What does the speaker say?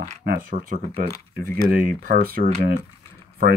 Not short circuit, but if you get a power surge and it fries.